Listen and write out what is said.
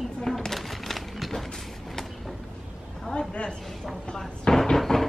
I like this, but it's all plastic.